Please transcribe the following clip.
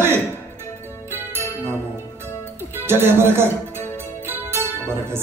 Naamu. Jali abaraka. Abaraka.